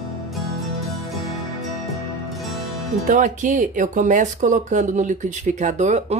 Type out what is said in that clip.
Então aqui eu começo colocando no liquidificador